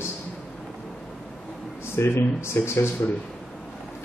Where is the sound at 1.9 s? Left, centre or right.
Left.